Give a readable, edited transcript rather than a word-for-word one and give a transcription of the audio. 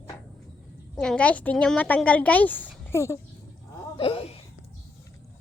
Yan guys, di niya matanggal guys.